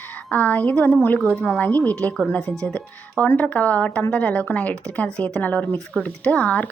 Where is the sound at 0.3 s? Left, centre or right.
Left.